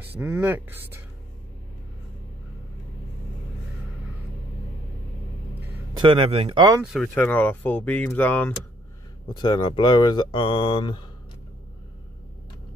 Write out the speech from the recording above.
Next. Turn everything on, so we turn all our full beams on. We'll turn our blowers on.